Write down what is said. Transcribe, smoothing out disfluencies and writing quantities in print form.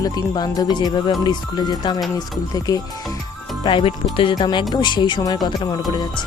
তিন বান্ধবী যেভাবে আমরা স্কুলে যেতাম এবং স্কুল থেকে প্রাইভেট পড়তে যেতাম, একদম সেই সময়ের কথাটা মনে পড়ে যাচ্ছে।